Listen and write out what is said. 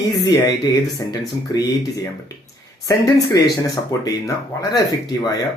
Easy ആയിട്ട് ഏത് സെന്റൻസും create ചെയ്യാൻ പറ്റും. സെന്റൻസ് ക്രിയേഷനെ സപ്പോർട്ട് ചെയ്യുന്ന വളരെ എഫക്റ്റീവായ